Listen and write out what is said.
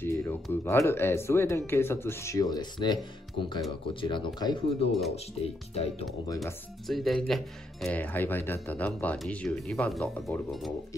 60、スウェーデン警察仕様ですね。今回はこちらの開封動画をしていきたいと思います。ついでにね、廃盤になったナンバー22番のボルボも